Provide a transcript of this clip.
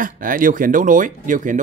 Đấy, điều khiển đấu nối, điều khiển.